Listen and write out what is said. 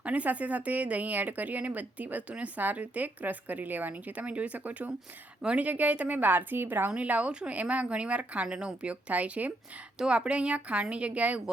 અને સાથે સાથે દહીં એડ કરી અને બધી વસ્તુને સારી રીતે ક્રશ કરી લેવાની છે. તમે જોઈ શકો છો, ઘણી જગ્યાએ તમે બહારથી બ્રાઉની લાવો છો, એમાં ઘણીવાર ખાંડનો ઉપયોગ થાય છે, તો આપણે અહીંયા ખાંડની જગ્યાએ